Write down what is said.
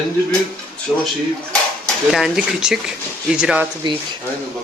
Kendi büyük ama şeyi Kendi küçük, icraatı büyük. Aynen bak.